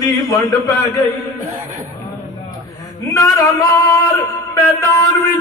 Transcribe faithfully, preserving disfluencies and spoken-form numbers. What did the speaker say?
ونڈ پے گئی۔ نعرہ مار میدان۔